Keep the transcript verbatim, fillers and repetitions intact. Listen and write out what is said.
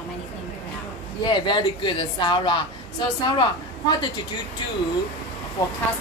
My nickname is Sarah. Yeah, very good, Sarah. So Sarah, what did you do for class?